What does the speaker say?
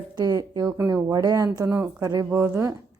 ಇವಕ್ಕೆ ನೀವು ವಡೆ ಅಂತಲೂ ಕರಿಬೋದು.